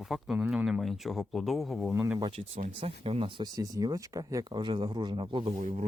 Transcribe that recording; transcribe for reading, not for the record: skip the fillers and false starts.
По факту на ньому немає нічого плодового, бо воно не бачить сонця. І у нас ось є гілочка, яка вже загружена плодовою брунькою.